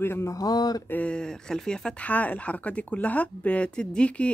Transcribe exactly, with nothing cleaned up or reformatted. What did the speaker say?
النهار، آه، خلفية فاتحة، الحركات دي كلها بتديكي.